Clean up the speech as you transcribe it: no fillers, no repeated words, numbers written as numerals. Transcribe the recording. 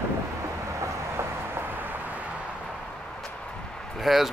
It has